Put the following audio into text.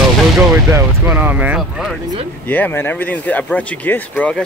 We'll go with that. What's going on, man? What's up, bro? Everything good? Yeah, man, everything's good. I brought you gifts, bro. I got